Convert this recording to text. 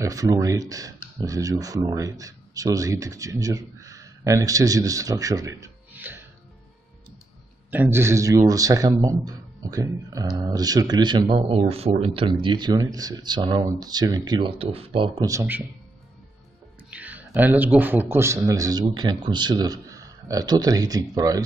A flow rate, this is your flow rate, so the heat exchanger, and excessive destruction rate. And this is your second pump, okay, recirculation pump, or for intermediate units, it's around 7 kilowatt of power consumption. And let's go for cost analysis. We can consider total heating price.